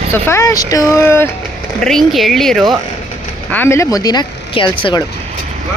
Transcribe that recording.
So first drink ಎಳ್ಳೀರು, ಆಮೇಲೆ ಮುಂದಿನ ಕೆಲಸಗಳು.